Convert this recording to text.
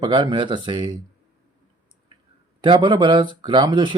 पगार मिळत असे. त्याबरोबरच ग्रामजोशी.